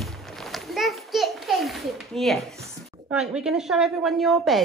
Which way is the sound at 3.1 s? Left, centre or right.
Centre.